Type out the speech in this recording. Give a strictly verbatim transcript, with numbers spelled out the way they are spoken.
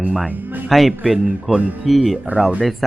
ใหม่ ให้เป็นคนที่เราได้ส